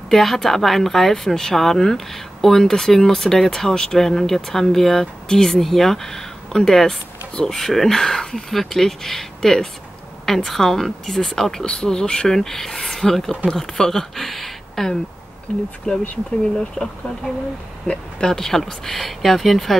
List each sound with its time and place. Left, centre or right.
0.1 s speech: centre
12.3 s speech: centre
15.9 s speech: left; by 19.8 s centre